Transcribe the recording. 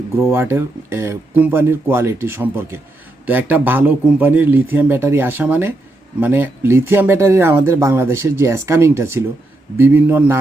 গ্রোওয়াটের কোম্পানির কোয়ালিটি সম্পর্কে। তো একটা ভালো কোম্পানির লিথিয়াম ব্যাটারি আসা মানে লিথিয়াম ব্যাটারির আমাদের বাংলাদেশের যে স্ক্যামিংটা ছিল, বিভিন্ন।